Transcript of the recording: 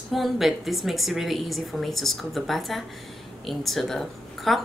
Spoon, but this makes it really easy for me to scoop the batter into the cup.